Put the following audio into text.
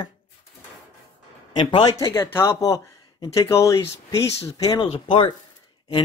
And probably take that top off and take all these pieces, panels apart and